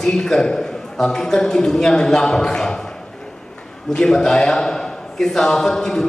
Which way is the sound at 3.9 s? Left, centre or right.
Centre.